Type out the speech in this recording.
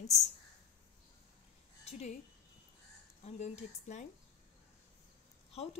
Today I'm going to explain how to